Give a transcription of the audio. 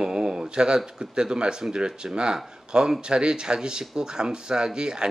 제가 그때도 말씀드렸지만 검찰이 자기 식구 감싸기.